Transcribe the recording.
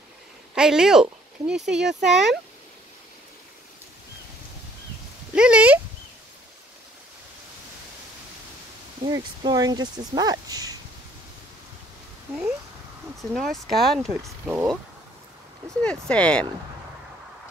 Hey Lil, can you see your Sam? Lily? You're exploring just as much. Hey? It's a nice garden to explore, isn't it, Sam?